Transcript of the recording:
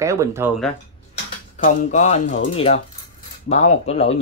Kéo bình thường thôi, không có ảnh hưởng gì đâu. Báo một cái lỗi.